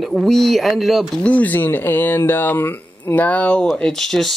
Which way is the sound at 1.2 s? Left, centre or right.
Centre.